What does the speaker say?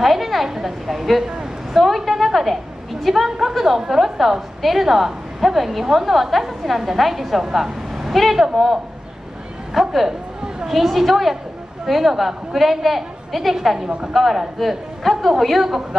帰れない人たちがいる。そういった中で一番核の恐ろしさを知っているのは多分日本の私たちなんじゃないでしょうか。けれども核禁止条約というのが国連で出てきたにもかかわらず、核保有国が